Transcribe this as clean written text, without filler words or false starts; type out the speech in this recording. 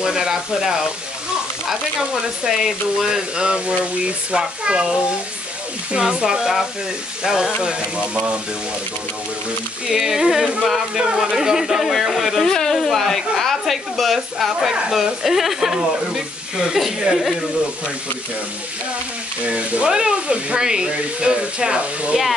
One that I put out. I think I want to say the one where we swapped clothes, swapped outfits. That was funny. And my mom didn't want to go nowhere with me. Yeah, because his mom didn't want to go nowhere with him. She was like, I'll take the bus. I'll take the bus. Oh, it was because she had did a little prank for the camera. And well, it was a prank. It was a challenge. Yeah.